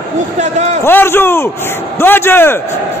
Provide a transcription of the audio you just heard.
Хорз у! Доджы!